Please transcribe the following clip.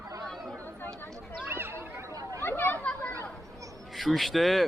Şu işte.